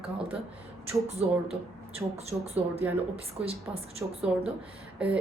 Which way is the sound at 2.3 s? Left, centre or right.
Right.